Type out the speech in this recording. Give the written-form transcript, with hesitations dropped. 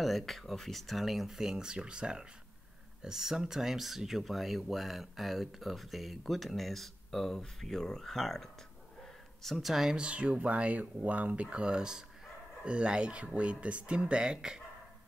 Headache of installing things yourself. Sometimes you buy one out of the goodness of your heart. Sometimes you buy one because, like with the Steam Deck,